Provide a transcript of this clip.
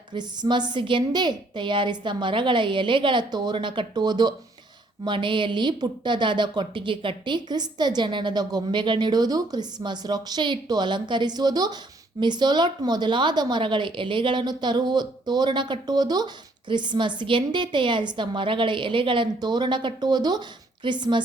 ಕ್ರಿಸ್ಮಸ್ಗೆಂದೇ ತಯಾರಿಸಿದ ಮರಗಳ ಎಲೆಗಳ ತೋರಣ ಕಟ್ಟುವುದು. ಮನೆಯಲ್ಲಿ ಪುಟ್ಟದಾದ ಕೊಟ್ಟಿಗೆ ಕಟ್ಟಿ ಕ್ರಿಸ್ತ ಜನನದ ಗೊಂಬೆಗಳನ್ನಿಡುವುದು, ಕ್ರಿಸ್ಮಸ್ ವೃಕ್ಷ ಇಟ್ಟು ಅಲಂಕರಿಸುವುದು, ಮಿಸೋಲಟ್ ಮೊದಲಾದ ಮರಗಳ ಎಲೆಗಳನ್ನು ತೋರಣ ಕಟ್ಟುವುದು, ಕ್ರಿಸ್ಮಸ್ಗೆಂದೇ ತಯಾರಿಸಿದ ಮರಗಳ ಎಲೆಗಳನ್ನು ತೋರಣ ಕಟ್ಟುವುದು, ಕ್ರಿಸ್ಮಸ್.